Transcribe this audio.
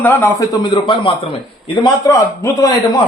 ₹149 మాత్రమే. ఇది మాత్రం అద్భుతమైన ఐటమ్.